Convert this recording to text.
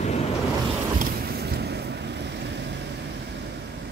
(no speech)